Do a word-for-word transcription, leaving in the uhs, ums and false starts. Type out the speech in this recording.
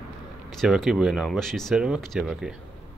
کتێبەکەی بۆ هێناوم، بەشی سەرەوە کتێبەکەی.